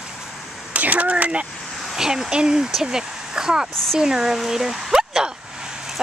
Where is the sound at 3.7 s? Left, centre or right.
Centre.